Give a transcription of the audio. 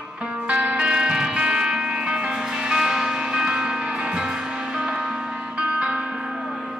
(no speech)